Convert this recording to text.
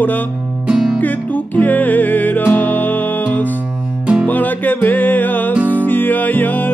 Hora que tú quieras, para que veas si hay